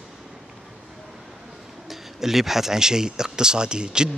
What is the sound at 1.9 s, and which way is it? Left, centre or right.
Speech, centre.